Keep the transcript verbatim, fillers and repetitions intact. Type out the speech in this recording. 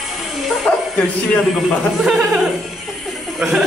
열심히 하는 것 봐.